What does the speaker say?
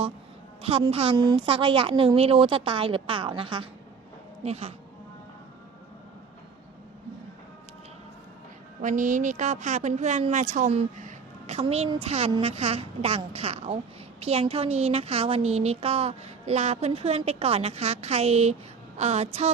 ทำพันธุ์สักระยะหนึ่งไม่รู้จะตายหรือเปล่านะคะ นี่ค่ะ วันนี้นี่ก็พาเพื่อนๆมาชม ขมิ้นชันนะคะ ด่างขาวเพียงเท่านี้นะคะ วันนี้นี่ก็ลาเพื่อนๆไปก่อนนะคะ ใคร ชอบ